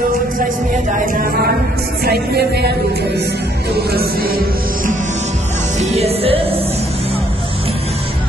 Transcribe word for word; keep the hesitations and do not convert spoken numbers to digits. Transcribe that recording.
Und reich mir deine Hand, zeig mir, wer du bist, du wirst sehen, wie es ist.